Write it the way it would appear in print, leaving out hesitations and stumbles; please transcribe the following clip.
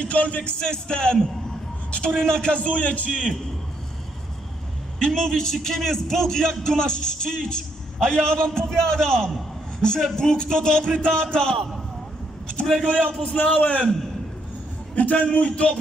Jakikolwiek system, który nakazuje ci i mówi ci, kim jest Bóg i jak go masz czcić. A ja wam powiadam, że Bóg to dobry tata, którego ja poznałem. I ten mój dobry